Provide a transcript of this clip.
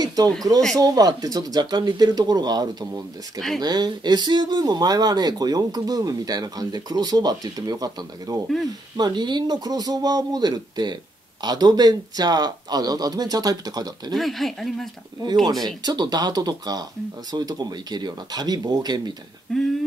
とクロスオーバーってちょっと若干似てるところがあると思うんですけどね。SUV も前はね、こう四駆ブームみたいな感じでクロスオーバーって言ってもよかったんだけど、まあ二輪のクロスオーバーモデルってアドベンチャータイプって書いてあったよね。はいはい、ありました。要はね、ちょっとダートとか、そういうとこも行けるような旅冒険みたいな。